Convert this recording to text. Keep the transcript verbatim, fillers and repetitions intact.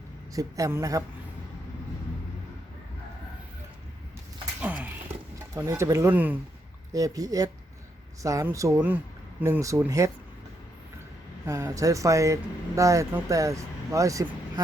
สิบ แอมป์นะครับ ตอนนี้จะเป็นรุ่น เอ พี เอส สามศูนย์หนึ่งศูนย์ เอช ใช้ไฟได้ตั้งแต่ ร้อยสิบห้า